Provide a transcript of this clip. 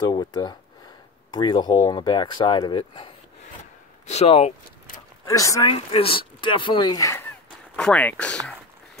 With the breather hole on the back side of it. So this thing is definitely cranks.